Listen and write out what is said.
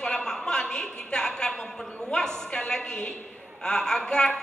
Sekolah Makmal ni kita akan memperluaskan lagi agar.